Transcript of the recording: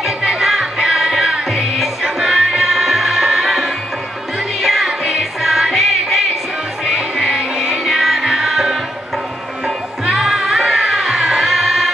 कितना प्यारा देश हमारा, दुनिया के सारे देशों से है ये न्यारा।